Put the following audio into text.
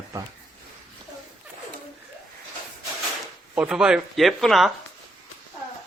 오토바이 예쁘나?